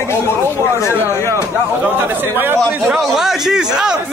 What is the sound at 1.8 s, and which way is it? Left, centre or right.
Speech, right.